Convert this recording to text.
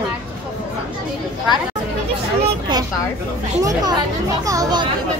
Schnecke. Schnecke, Schnecke.